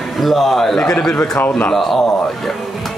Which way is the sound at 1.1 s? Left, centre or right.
Left.